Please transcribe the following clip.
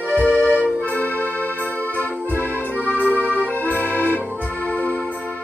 (no speech)